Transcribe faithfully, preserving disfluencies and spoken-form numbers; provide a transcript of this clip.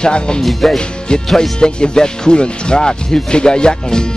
Tagen um die Welt. Ihr Toys denkt, ihr werdet cool und tragt Hilfiger Jacken.